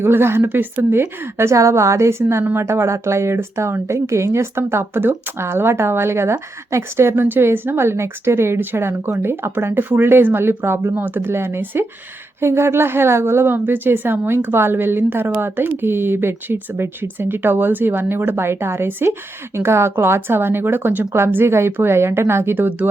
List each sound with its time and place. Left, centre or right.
0.0 s speech: right